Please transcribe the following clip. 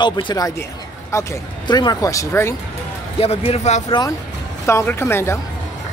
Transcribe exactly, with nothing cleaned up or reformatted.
Open to the idea. Okay, three more questions. Ready? You have a beautiful outfit on. Thonga Commando.